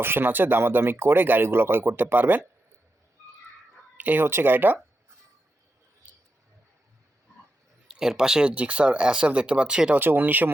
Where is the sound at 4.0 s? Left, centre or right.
Right.